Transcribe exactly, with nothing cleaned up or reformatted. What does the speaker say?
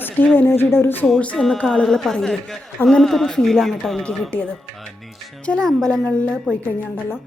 Positive എനർജിയുടെ ഒരു source എന്നൊക്കെ ആളുകൾ പറയില്ലേ, അങ്ങനത്തെ ഒരു ഫീലാണ് കേട്ടോ എനിക്ക് കിട്ടിയത്. ചില അമ്പലങ്ങളിൽ പോയി കഴിഞ്ഞാൽ ഉണ്ടല്ലോ.